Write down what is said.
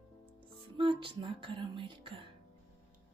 Смачна карамелька.